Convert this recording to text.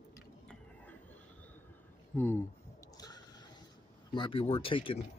Might be worth taking.